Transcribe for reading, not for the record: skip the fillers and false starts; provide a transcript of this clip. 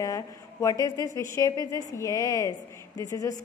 What is this? Which shape is this? Yes, this is a